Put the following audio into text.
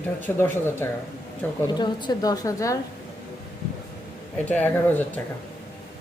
এটা হচ্ছে 10,000 টাকা। চৌকদম। এটা হচ্ছে 10,000। এটা 11,000 টাকা।